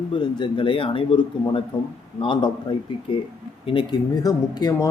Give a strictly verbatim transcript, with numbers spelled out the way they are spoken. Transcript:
அன்பு நெஞ்சங்களே, அனைவருக்கும் வணக்கம். நான் டாக்டர் ஐபிகே. இன்னைக்கு மிக முக்கியமான.